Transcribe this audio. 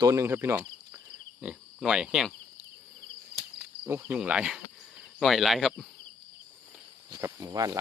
ตัวหนึ่งครับพี่น้อง นี่หน่อยแห้ง โอ้ ยุงหลาย หน่อยหลายครับ ครับ หมู่บ้าน